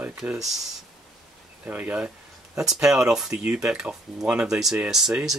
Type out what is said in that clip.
Focus. There we go. That's powered off the UBEC of one of these ESCs.